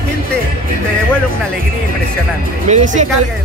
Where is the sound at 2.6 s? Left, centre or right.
Right.